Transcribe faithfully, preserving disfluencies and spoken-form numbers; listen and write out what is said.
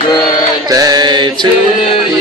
Birthday to.